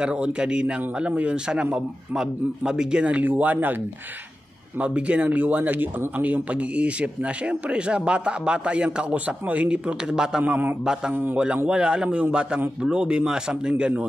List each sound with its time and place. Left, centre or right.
0.0 s a man's voice: right
3.1 s speech: right
4.7 s speech: right
10.4 s speech: right
11.7 s a man's voice: centre